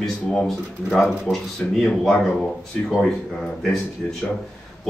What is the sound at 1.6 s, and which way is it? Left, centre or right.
Speech, centre.